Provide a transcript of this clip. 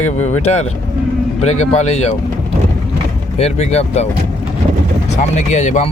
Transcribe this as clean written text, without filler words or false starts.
Better ব্রেকে পালিয়ে যাও, ফের পিক আপ দাও। সামনে কি আছে? বাম।